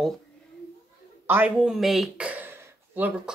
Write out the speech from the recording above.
I will make rubber.